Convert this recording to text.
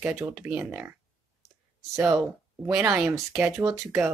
Scheduled to be in there. So when I am scheduled to go.